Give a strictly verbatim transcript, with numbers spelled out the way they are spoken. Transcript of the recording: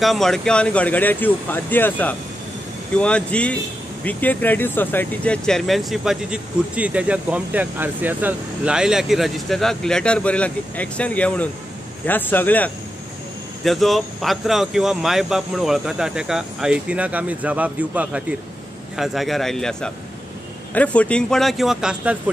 मडक्या आनी गडगड्याची उपाधी आसा किंवा जी बीके क्रेडीट सोसायटीच्या चेअरमॅनशिपाची जी खुर्ची तेज्या गोमट्याक आर सी एसान लायल्या की रजिस्टराक लेटर बरयला की एक्शन घे म्हणून, ह्या सगळ्याक जेजो पात्रांव किंवा माय बाप म्हणून वळखता तेका आयतिनाक आमी जबाब दिवपा खातीर ह्या जाग्यार आयिल्ले आसा. अरे फटींगपणां किंवा कास्ताद.